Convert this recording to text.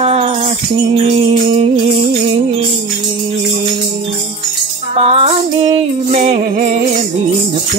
पानी में मीन।